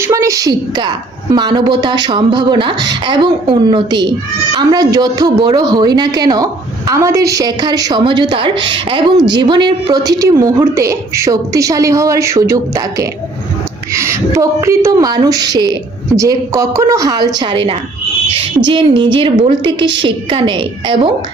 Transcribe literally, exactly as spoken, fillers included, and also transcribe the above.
মানে শিক্ষা, মানবতা, সম্ভাবনা এবং উন্নতি। আমরা যত বড় হই না কেন, আমাদের শেখার, সমঝোতার এবং জীবনের প্রতিটি মুহূর্তে শক্তিশালী হওয়ার সুযোগ থাকে। প্রকৃত মানুষ সে যে কখনো হাল ছাড়ে না, যে নিজের ভুল থেকে শিক্ষা নেয় এবং।